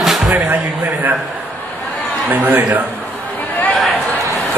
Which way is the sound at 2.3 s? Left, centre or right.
Right.